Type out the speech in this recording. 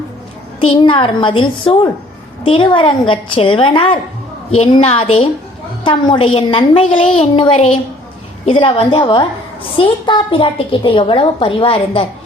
தின்னார் மதில் சூழ் திருவரங்கச் செல்வனார் எண்ணாதே தம்முடைய நன்மைகளே எண்ணுவரே. இதில் வந்து அவர் சீதா பிராட்டி கிட்ட எவ்வளவு பரிவாக இருந்தார்.